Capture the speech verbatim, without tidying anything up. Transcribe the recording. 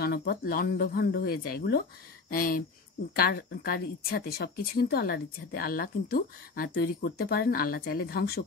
জনপদ লণ্ডভণ্ড হয়ে যায়। এগুলো কার কার ইচ্ছাতে? সবকিছু কিন্তু আল্লাহর ইচ্ছাতে। আল্লাহ কিন্তু তৈরি করতে পারেন, আল্লাহ চাইলে ধ্বংস।